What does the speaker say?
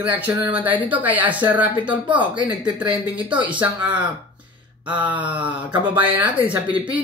Reaction na naman tayo dito kay Sir Raffy Tulfo. Okay, nagtitrending ito. Isang kababayan natin sa Pilipinas.